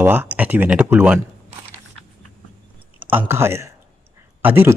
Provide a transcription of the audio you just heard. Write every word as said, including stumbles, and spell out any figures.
පවා ඇති වෙන්නට පුළුවන්. අංක හය. අධි.